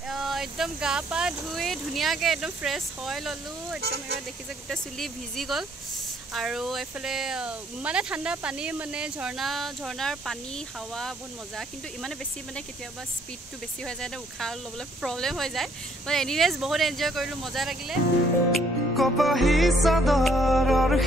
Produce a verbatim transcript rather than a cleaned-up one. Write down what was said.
একদম গা পা ধুই ধুনীয়াকৈ একদম ফ্ৰেছ হৈ ল'লোঁ। একদম এবাৰ দেখিছে, গোটেই চুলি ভিজি গ'ল। আৰু এইফালে মানে ঠাণ্ডা পানী, মানে ঝৰ্ণা, ঝৰ্ণাৰ পানী, হাৱা বহুত মজা। কিন্তু ইমানে বেছি মানে কেতিয়াবা স্পীডটো বেছি হৈ যায়, উশাহ ল'বলৈ প্ৰব্লেম হৈ যায়। মানে এনিৱেজ বহুত এনজয় কৰিলোঁ, মজা লাগিলে। কপাহী চাদৰৰ।